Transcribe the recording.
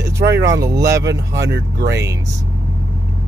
It's right around 1,100 grains.